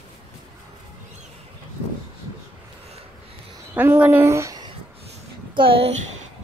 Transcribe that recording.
I'm gonna go.